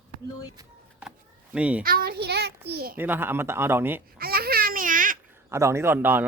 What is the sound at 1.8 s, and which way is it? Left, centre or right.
A child's voice, right.